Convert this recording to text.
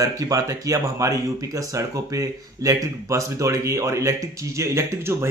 गर्व की बात है कि अब हमारे यूपी के सड़कों पे इलेक्ट्रिक बस भी दौड़ेगी और इलेक्ट्रिक चीजें, इलेक्ट्रिक जो।